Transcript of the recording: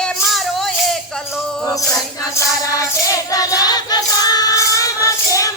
મારો એકલો. કૃષ્ણ તારા કેટલાક ધામ છે.